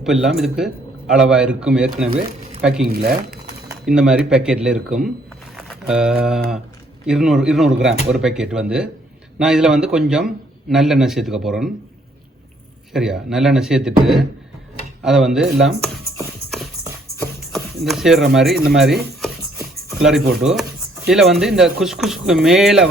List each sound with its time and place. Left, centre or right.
0.0 s a man's voice: centre
2.8 s speech: right
3.7 s a man's voice: centre
12.9 s a man's voice: centre
17.4 s a man's voice: centre